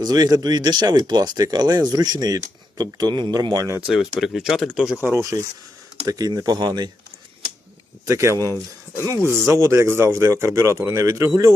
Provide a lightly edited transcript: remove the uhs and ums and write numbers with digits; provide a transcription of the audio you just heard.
З вигляду і дешевий пластик, але зручний. Тобто, ну, нормально. Цей ось переключатель теж хороший, такий непоганий. Таке воно. Ну, з заводу, як завжди, карбюратор не відрегульований.